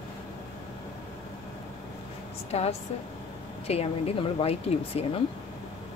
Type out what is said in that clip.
Stars ചെയ്യാൻ വേണ്ടി നമ്മൾ വൈറ്റ് യൂസ് ചെയ്യണം.